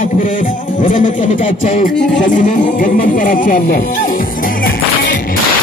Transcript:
አክብሮት ወደ መቀመጫቸው ሸኝነን ደግመን እንጠራቸዋለን።